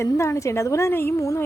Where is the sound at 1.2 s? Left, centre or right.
Left.